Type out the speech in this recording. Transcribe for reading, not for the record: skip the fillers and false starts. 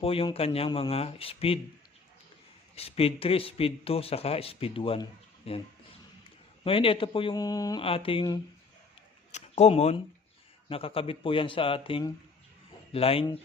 Po yung kanyang mga speed. Speed 3, speed 2, saka speed 1. Yan. Ngayon, ito po yung ating common. Nakakabit po yan sa ating line.